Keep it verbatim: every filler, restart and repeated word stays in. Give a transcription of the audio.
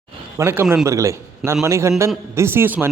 வணக்கம் நண்பர்களே, நான் மணிகண்டன். This is Mani.